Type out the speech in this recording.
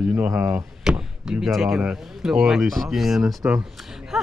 You know how you got all that oily skin and stuff.